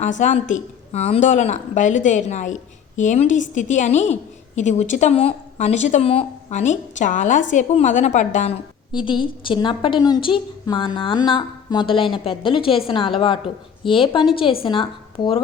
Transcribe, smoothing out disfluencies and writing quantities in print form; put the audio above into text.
అశాంతి, ఆందోళన బయలుదేరినాయి. ఏమిటీ స్థితి అని, ఇది ఉచితమో అనుచితమో అని చాలాసేపు మదనపడ్డాను. ఇది చిన్నప్పటి నుంచి మా నాన్న మొదలైన పెద్దలు చేసిన అలవాటు. ఏ పని చేసినా పూర్వ.